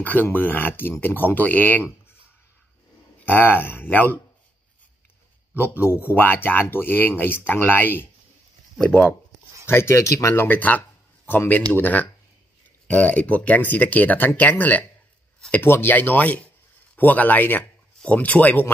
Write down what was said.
เครื่องมือหากินเป็นของตัวเอง แล้ว ลบหลู่ครูบาอาจารย์ตัวเองไอ้จังไร ไปบอกใครเจอคลิปมันลองไปทักคอมเมนต์ดูนะฮะ ไอ้พวกแก๊งศรีสะเกษทั้งแก๊งนั่นแหละ ไอ้พวกยายน้อย พวกอะไรเนี่ยผมช่วยพวก